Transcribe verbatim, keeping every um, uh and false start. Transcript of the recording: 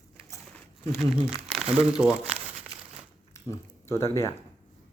ให้เบิ่งตัว อืมตัวดักแด้